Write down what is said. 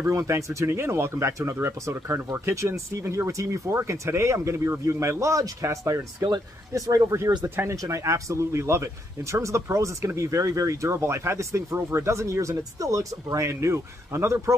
Everyone, thanks for tuning in and welcome back to another episode of Carnivore Kitchen. Steven here with Team Euphoric, and today I'm going to be reviewing my Lodge cast iron skillet. This right over here is the 10-inch and I absolutely love it. In terms of the pros, it's going to be very, very durable. I've had this thing for over a dozen years and it still looks brand new. Another pro